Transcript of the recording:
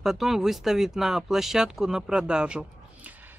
Потом выставит на площадку на продажу.